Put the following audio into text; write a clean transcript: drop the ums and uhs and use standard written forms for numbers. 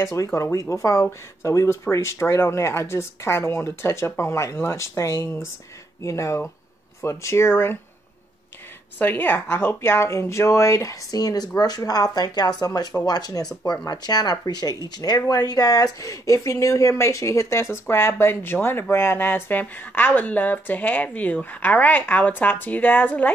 Week or the week before, so we was pretty straight on that. I just kind of wanted to touch up on like lunch things, you know, for the children. So yeah, I hope y'all enjoyed seeing this grocery haul. Thank y'all so much for watching and supporting my channel. I appreciate each and every one of you guys. If you're new here, make sure you hit that subscribe button. Join the Brown Eyes fam. I would love to have you. All right, I will talk to you guys later.